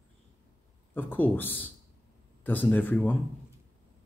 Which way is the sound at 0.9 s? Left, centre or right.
Centre.